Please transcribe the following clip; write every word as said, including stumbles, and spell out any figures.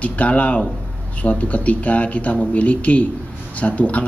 Jikalau suatu ketika kita memiliki satu.